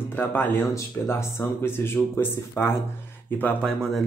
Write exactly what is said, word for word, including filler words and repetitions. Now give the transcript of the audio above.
Trabalhando, despedaçando com esse jugo, com esse fardo. E papai manda.